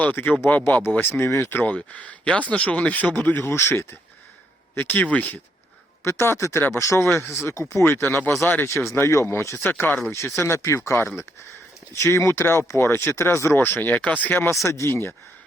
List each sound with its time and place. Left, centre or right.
0.0 s speech: left
3.4 s speech: left
6.1 s speech: left
8.9 s speech: left
14.6 s speech: left